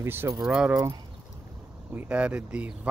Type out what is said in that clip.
Silverado, we added the